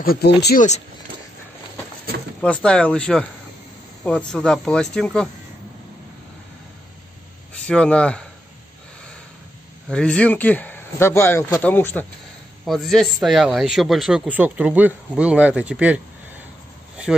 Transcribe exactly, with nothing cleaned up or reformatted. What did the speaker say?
Вот получилось. Поставил еще вот сюда пластинку. Все на резинке добавил, потому что вот здесь стояло, а еще большой кусок трубы был на этой. Теперь все.